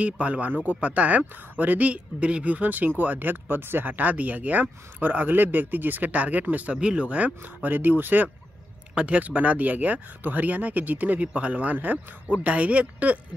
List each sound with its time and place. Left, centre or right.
0.0 s speech: right
6.8 s speech: centre; by 8.3 s right
8.9 s speech: right